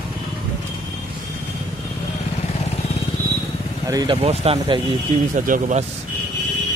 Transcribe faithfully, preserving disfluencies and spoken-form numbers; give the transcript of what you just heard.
ଆରେ ଏଇଟା bus stand କାହିଁକି କି ମିଶା ଜଗ ବାସ୍।